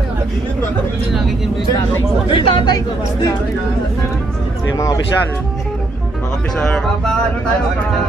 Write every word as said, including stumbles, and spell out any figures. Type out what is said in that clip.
Ito yung mga opisyal. Mga officer. Ano tayo?